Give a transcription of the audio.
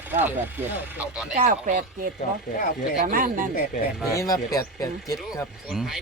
987 987บ่ประมาณนั้น ได้ยินว่า887ครับ อืม